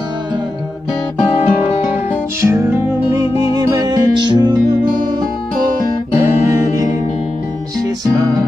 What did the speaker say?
주님의 축복 내리시사.